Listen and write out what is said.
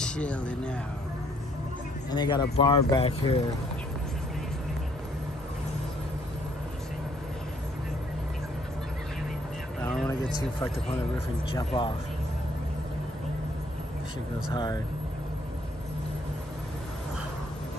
Chilling out. And they got a bar back here. I don't want to get too fucked up on the roof and jump off. Shit goes hard.